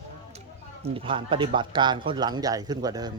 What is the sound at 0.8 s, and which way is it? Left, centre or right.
Speech, centre.